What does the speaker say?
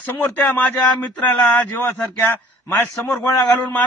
समोर त्या माझ्या मित्राला जीवासारख्या माझ्या समोर गोळ्या घालून.